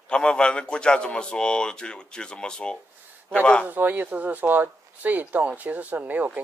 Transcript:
他们反正国家怎么说就怎么说，对吧？那就是说，意思是说，这一栋其实是没有给。